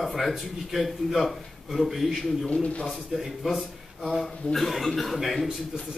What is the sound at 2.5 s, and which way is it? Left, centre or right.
Speech, left.